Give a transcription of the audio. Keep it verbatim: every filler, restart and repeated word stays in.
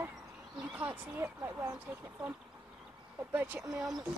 And you can't see it, like where I'm taking it from. What budget am I on?